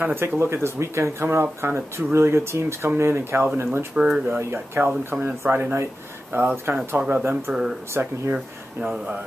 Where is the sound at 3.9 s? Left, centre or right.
Centre.